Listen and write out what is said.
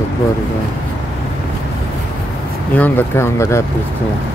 Otvori, da. I onda kaj, onda ga je pustila.